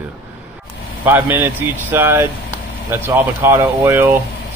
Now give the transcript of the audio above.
5 minutes each side. That's avocado oil.